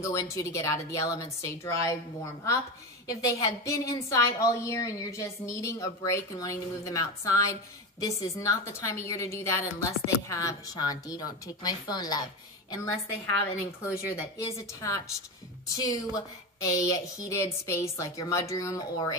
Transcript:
Go into to get out of the elements, stay dry, warm up. If they have been inside all year and you're just needing a break and wanting to move them outside, this is not the time of year to do that unless they have, Shanti, don't take my phone, love, unless they have an enclosure that is attached to a heated space like your mudroom or